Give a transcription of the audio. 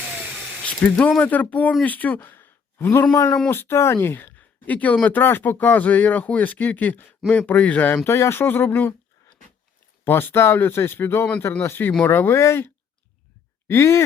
Спідометр повністю в нормальному стані. І кілометраж показує, і рахує, скільки ми проїжджаємо. То я що зроблю? Поставлю цей спідометр на свій муравей і.